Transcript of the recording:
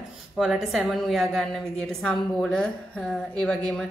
ඔයාලට සැමන් උයා ගන්න විදියට සම්බෝල, ඒ වගේම.